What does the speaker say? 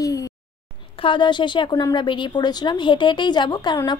খাওয়া দাওয়া শেষে এখন আমরা বেরিয়ে পড়েছিলাম, হেঁটে হেঁটেই যাবো, কেননা।